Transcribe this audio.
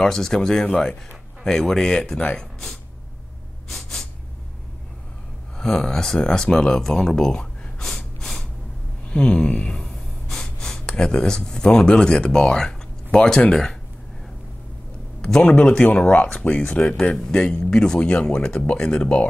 Narcissist comes in like, hey, where they at tonight? Huh, I said, I smell a vulnerable, it's vulnerability at the bar. Bartender, vulnerability on the rocks, please, for that beautiful young one at the end of the bar.